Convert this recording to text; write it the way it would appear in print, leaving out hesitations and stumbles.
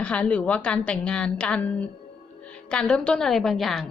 นะคะ หรือว่าการแต่งงานการเริ่มต้นอะไรบางอย่าง